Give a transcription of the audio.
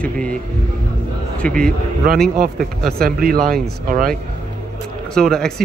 To be running off the assembly lines. All right, so the XC.